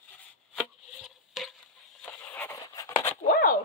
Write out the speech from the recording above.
Wow.